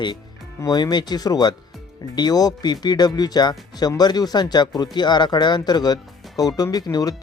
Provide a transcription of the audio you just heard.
मोहिमेची सुरुवात. DOPPWच्या 100 दिवसांच्या कृती आराखड्याअंतर्गत कौटुंबिक निवृत्ती.